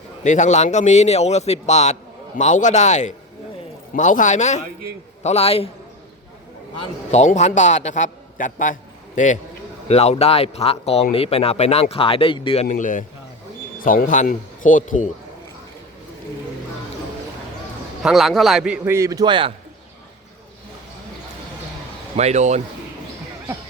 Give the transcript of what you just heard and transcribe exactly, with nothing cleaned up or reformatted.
นี่ทางหลังก็มีเนี่ยองค์ละสิบบาท เหมาก็ได้ เหมาขายไหมเท่าไหร่ สองพันบาทนะครับ จัดไปนี่เราได้พระกองนี้ไปนะไปนั่งขายได้อีกเดือนหนึ่งเลย สองพันโคตรถูก ทางหลังเท่าไหร่พี่พี่ไปช่วยอ่ะ ไม่โดน